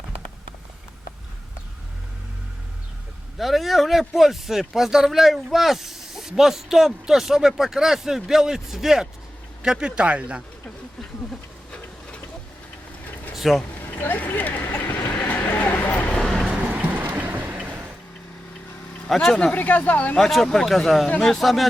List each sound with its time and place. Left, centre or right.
3.3 s speech: centre; by 10.4 s right
13.3 s a sound: centre
13.7 s vehicle: left
15.1 s a sound: left
16.5 s vehicle: right
16.8 s vehicle: right
19.0 s speech: centre
19.5 s speech: left
20.2 s speech: centre